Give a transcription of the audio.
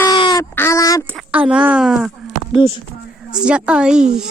Anam. Ana. Dur. Sıcak. Ay.